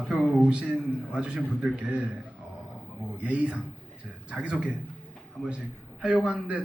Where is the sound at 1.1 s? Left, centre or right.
Centre.